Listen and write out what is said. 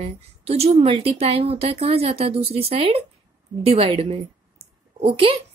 तो जो मल्टीप्लाई में होता है कहाँ जाता है? दूसरी साइड डिवाइड में। ओके।